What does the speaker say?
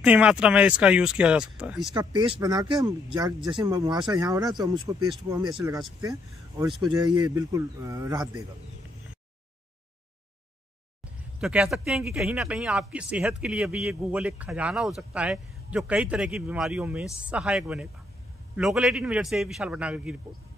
कितनी मात्रा में इसका यूज़ किया जा सकता है? इसका पेस्ट बना के हम जैसे मुहासा यहाँ हो रहा है तो हम उसको पेस्ट को हम ऐसे लगा सकते हैं और इसको जो है ये बिल्कुल राहत देगा। तो कह सकते हैं कि कहीं ना कहीं आपकी सेहत के लिए भी ये गूगल एक खजाना हो सकता है जो कई तरह की बीमारियों में सहायक बनेगा। लोकल 18 मिनट से विशाल भटनागर की रिपोर्ट।